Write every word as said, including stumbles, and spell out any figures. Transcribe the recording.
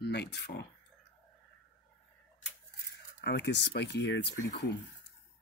Nightfall. I like his spiky hair, it's pretty cool.